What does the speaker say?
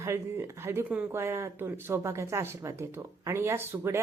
हळदी कुंकवातून सौभाग्याचा आशीर्वाद देतो आणि या सुगड्या.